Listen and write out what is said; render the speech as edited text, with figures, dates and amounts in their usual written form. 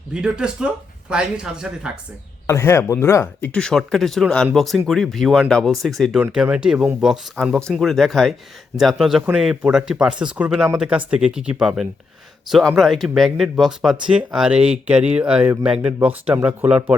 Video test তো ফ্লাইংয়ের সাথে সাথে থাকছে। আর হ্যাঁ বন্ধুরা, একটু শর্টকাটে চলুন আনবক্সিং করি V166 এই ড্রোন ক্যামেরাটি এবং বক্স আনবক্সিং করে দেখাই যে আপনারা যখন এই প্রোডাক্টটি পারচেস করবেন আমাদের কাছ থেকে কী কী পাবেন। সো আমরা একটি ম্যাগনেট বক্স পাচ্ছি, আর এই ক্যারি ম্যাগনেট বক্সটা আমরা খোলার পরে।